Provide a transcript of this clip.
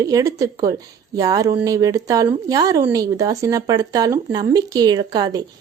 எடுத்துக்கொள். யார் உன்னை வெறுத்தாலும் யார் உன்னை உதாசீனப்படுத்தாலும் நம்பிக்கை இழக்காதே.